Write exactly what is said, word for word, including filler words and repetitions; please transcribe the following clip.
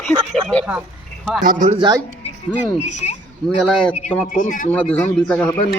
হাত ধরে যাই। হুম, মুই এলা তোমাক কম, তোমরা দুজন দুই টাকা হবে।